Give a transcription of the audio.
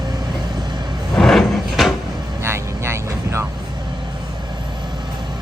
ใหญ่ใหญ่พี่น้อง